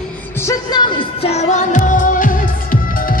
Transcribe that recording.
Przed nami jest cała noc.